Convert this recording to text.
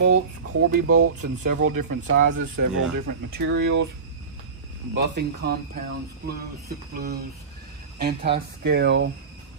Bolts, Corby bolts in several different sizes, several different materials, buffing compounds, glues, super glues, anti-scale.